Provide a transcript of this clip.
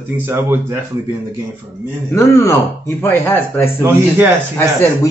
I think Sad Boy's definitely been in the game for a minute. No. He probably has, but I said No, he has. I said we.